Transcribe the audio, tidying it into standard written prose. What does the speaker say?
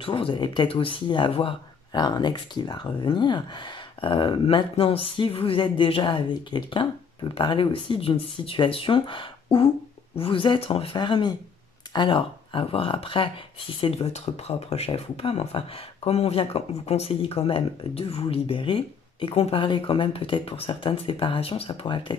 Vous allez peut-être aussi avoir un ex qui va revenir. Maintenant, si vous êtes déjà avec quelqu'un, on peut parler aussi d'une situation où vous êtes enfermé. Alors, à voir après si c'est de votre propre chef ou pas, mais enfin, comme on vient vous conseiller quand même de vous libérer, et qu'on parlait quand même peut-être pour certaines séparations, ça pourrait peut-être